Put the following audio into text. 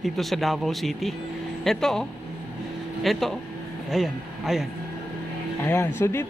Dito sa Davao City. Ito oh. Ito oh. Ayan, ayan. Ayan. So dito